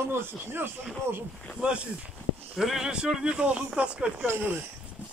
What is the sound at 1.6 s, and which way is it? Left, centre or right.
Speech, centre.